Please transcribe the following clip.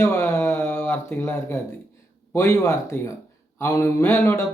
வார்த்தைகளாக இருக்காது, பொய் வார்த்தைங்க. அவனுக்கு மேலோட.